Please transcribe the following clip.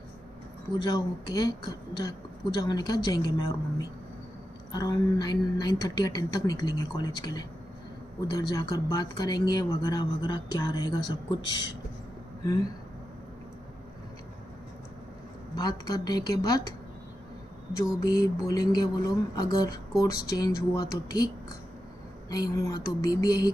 पूजा होने के बाद जाएंगे मैं और मम्मी। अराउंड 9, 9:30 या 10 तक निकलेंगे कॉलेज के लिए। उधर जाकर बात करेंगे वगैरह वगैरह, क्या रहेगा सब कुछ। बात करने के बाद जो भी बोलेंगे वो लोग, अगर कोर्स चेंज हुआ तो ठीक, नहीं हुआ तो बीबीए ही।